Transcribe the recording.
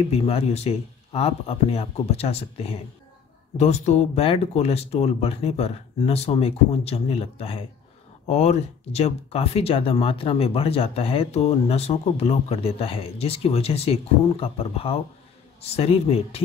बीमारियों से आप अपने आप को बचा सकते हैं। दोस्तों, बैड कोलेस्ट्रॉल बढ़ने पर नसों में खून जमने लगता है और जब काफ़ी ज़्यादा मात्रा में बढ़ जाता है तो नसों को ब्लॉक कर देता है, जिसकी वजह से खून का प्रभाव शरीर में ठीक।